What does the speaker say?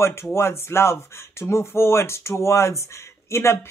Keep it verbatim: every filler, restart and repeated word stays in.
Towards love, to move forward towards inner.